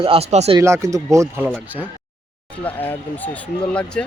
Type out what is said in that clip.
আশপাশের এলাকা কিন্তু বহুত ভালো লাগছে, হ্যাঁ, একদম সেই সুন্দর লাগছে।